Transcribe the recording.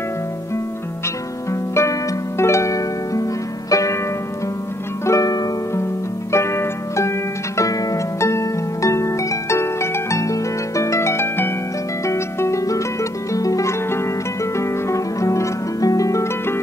(no speech)